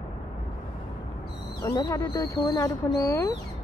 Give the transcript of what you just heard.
오늘 하루도 좋은 하루 보내.